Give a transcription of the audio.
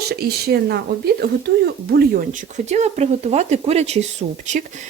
І ще на обід готую бульйончик. Хотіла приготувати курячий супчик.